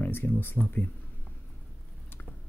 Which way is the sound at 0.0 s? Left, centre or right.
Left.